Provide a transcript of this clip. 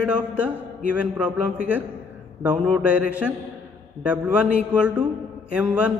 Of the given problem figure, downward direction, W1 equal to M1.